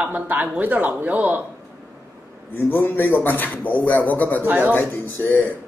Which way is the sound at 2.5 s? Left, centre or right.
Left.